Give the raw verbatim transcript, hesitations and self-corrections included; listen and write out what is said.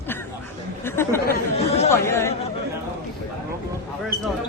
ถอยเลย First.